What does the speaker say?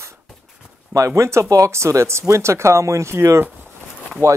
My winter box, so that's winter camo in here, white.